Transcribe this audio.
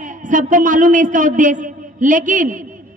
सबको मालूम है इसका उद्देश्य, लेकिन।